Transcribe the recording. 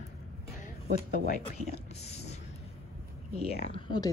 With the white pants. Yeah, we'll do.